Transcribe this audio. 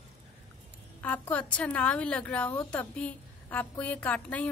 आपको अच्छा ना भी लग रहा हो तब भी आपको ये काटना ही।